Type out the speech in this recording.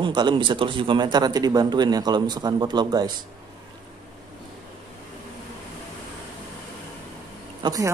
Kalian bisa tulis di komentar, nanti dibantuin ya kalau misalkan bootloop guys. Oke,